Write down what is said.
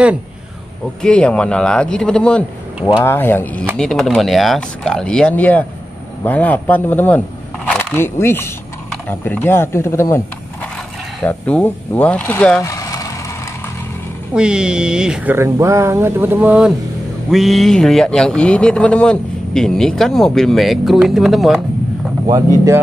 Oke, yang mana lagi teman-teman? Wah, yang ini teman-teman ya. Sekalian dia balapan teman-teman. Oke, wih, hampir jatuh teman-teman. 1, 2, 3. Wih, keren banget teman-teman. Wih, lihat yang ini teman-teman. Ini kan mobil Micro ini teman-teman. Wadidaw.